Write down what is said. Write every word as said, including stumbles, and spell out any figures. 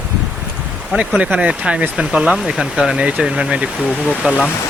অনেকক্ষণ এখানে time spend করলাম, এখানকার নেচার এনভায়রনমেন্ট একটু উপভোগ করলাম।